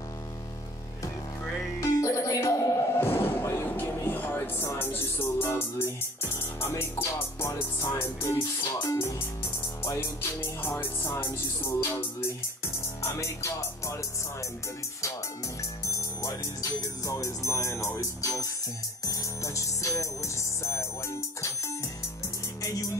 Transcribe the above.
It's crazy. Why you give me hard times, you so lovely. I make guap all the time, baby, fuck me. Why you give me hard times, you so lovely. I make guap all the time, baby, fuck me. Why these niggas always lying, always bluffing? Thought you said what you said, why you cuffing? And you